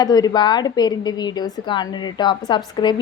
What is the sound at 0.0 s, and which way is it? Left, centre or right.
A woman's voice, centre.